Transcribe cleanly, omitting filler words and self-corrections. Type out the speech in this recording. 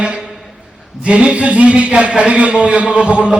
ജനിച്ചു ജീവിക്കാൻ കഴിയുന്നു എന്നുള്ളത് കൊണ്ട്.